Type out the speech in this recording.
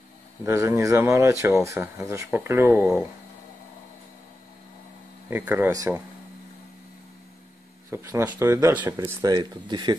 Даже не заморачивался, зашпаклевывал и красил. Собственно, что и дальше предстоит. Тут дефект.